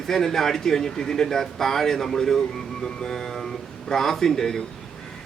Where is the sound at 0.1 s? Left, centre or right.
Centre.